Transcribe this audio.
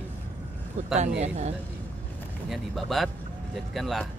hutan ya itu tadi. Akhirnya dibabat, dijadikanlah.